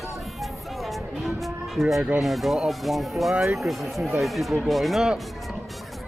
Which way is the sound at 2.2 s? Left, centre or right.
Centre.